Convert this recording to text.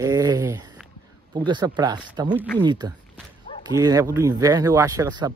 Um pouco dessa praça, tá muito bonita. Que na época do inverno eu acho essa